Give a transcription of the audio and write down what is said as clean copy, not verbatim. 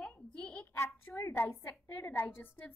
ये एक actual dissected digestive